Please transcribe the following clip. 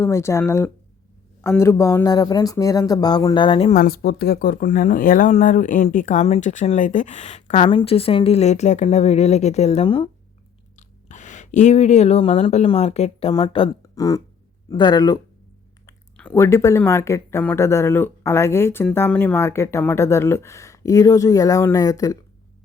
My channel. అందరూ బాగున్నారా friends? మీరంతా బాగుండాలని మనస్ఫూర్తిగా కోరుకుంటున్నాను. ఎలా ఉన్నారు ఏంటి కామెంట్ సెక్షన్లో అయితే కామెంట్ చేసేయండి. లేట్ లేకుండా వీడియోలోకి అయితే వెళ్దాము. ఈ వీడియోలో మదనపల్లి మార్కెట్ టమాటా ధరలు, వడ్డిపల్లి మార్కెట్ టమాటా ధరలు, అలాగే చింతామణి మార్కెట్ టమాటా ధరలు ఈరోజు ఎలా ఉన్నాయో.